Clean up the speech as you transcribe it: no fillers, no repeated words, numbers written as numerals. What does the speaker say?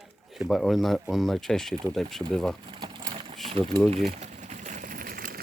Chyba on najczęściej tutaj przybywa wśród ludzi.